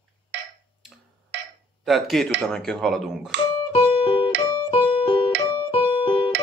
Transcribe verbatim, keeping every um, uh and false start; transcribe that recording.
Tehát két ütemenként haladunk.